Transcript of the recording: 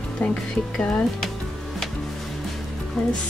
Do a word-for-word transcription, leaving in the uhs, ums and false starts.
Tem que ficar assim.